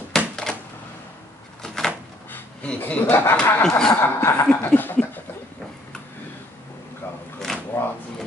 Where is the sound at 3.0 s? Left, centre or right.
Left.